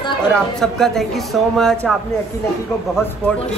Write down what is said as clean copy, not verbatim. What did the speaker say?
और आप सबका thank you so much, आपने अक्की लकी को बहुत सपोर्ट।